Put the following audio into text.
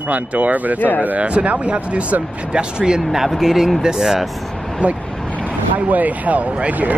Front door, but it's over there. So now we have to do some pedestrian navigating this highway hell right here.